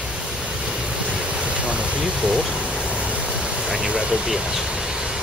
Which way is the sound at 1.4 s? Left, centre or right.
Right.